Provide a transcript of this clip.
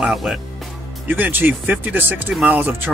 outlet. You can achieve 50 to 60 miles of charge.